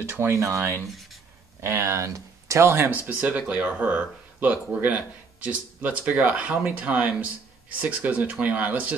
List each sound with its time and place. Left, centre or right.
0.2 s speech: right; by 8.9 s centre